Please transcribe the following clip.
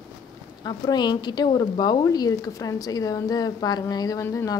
அப்புறம் என்கிட்ட ஒரு பவுல் இருக்குது ஃப்ரெண்ட்ஸ். இதை வந்து பாருங்கள், இது வந்து நல்லா.